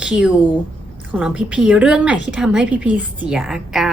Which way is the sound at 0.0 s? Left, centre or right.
Centre.